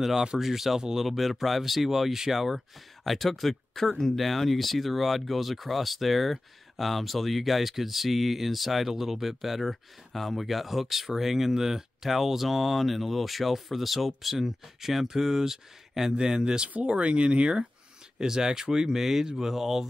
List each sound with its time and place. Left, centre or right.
0.0 s speech: centre
1.0 s speech: centre; by 17.6 s right
18.2 s speech: centre